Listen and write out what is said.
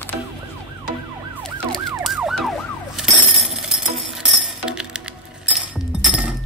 (no speech)